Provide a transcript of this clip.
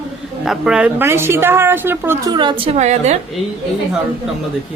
তারপরে মানে সীতাহার আসলে প্রচুর আছে ভাইয়াদের। এই হারটা আমরা দেখি।